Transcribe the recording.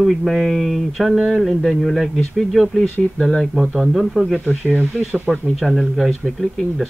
With my channel and then you like this video, please hit the like button. Don't forget to share and please support my channel guys by clicking the